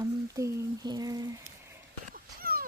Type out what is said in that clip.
Meeting here.